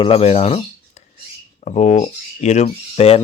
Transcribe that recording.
ഉള്ള ബേഡാണ്. അപ്പോൾ ഈ ഒരു പെയറിന്.